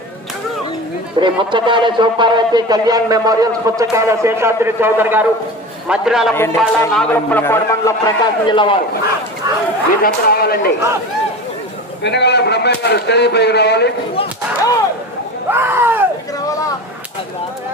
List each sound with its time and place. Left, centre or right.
1.2 s a man's voice: centre
6.3 s a man's voice: centre
10.0 s speech: left
12.0 s speech: left
15.4 s a sound: centre